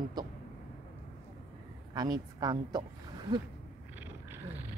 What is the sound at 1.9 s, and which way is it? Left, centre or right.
Speech, centre.